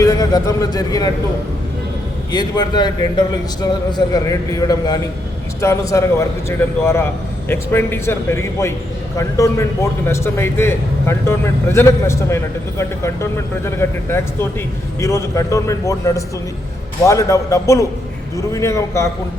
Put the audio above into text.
విధంగా గతంలో జరిగినట్టు ఏది పడితే టెండర్లు ఇష్టానుసారంగా రేట్లు ఇవ్వడం కానీ, ఇష్టానుసారంగా వర్క్ చేయడం ద్వారా ఎక్స్పెండిచర్ పెరిగిపోయి కంటోన్మెంట్ బోర్డుకు నష్టమైతే కంటోన్మెంట్ ప్రజలకు నష్టమైనట్టు. ఎందుకంటే కంటోన్మెంట్ ప్రజలు కట్టే ట్యాక్స్ తోటి ఈరోజు కంటోన్మెంట్ బోర్డు నడుస్తుంది. వాళ్ళ డబ్బులు దుర్వినియోగం కాకుండా.